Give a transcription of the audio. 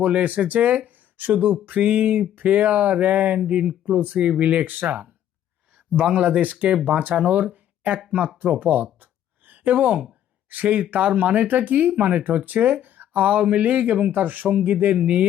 বলে এসেছে শুধু free, fair and inclusive election বাংলাদেশকে বাঁচানোর একমাত্র পথ। এবং সেই তার মানেটা কি? মানেটা হচ্ছে আওয়ামী লীগ এবং তার সঙ্গীদের নিয়ে।